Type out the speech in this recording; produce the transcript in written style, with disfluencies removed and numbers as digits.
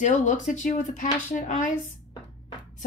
Still looks at you with the passionate eyes. So